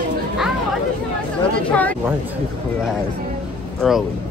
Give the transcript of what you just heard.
Ow, I just hit myself with the charge. Right to class early.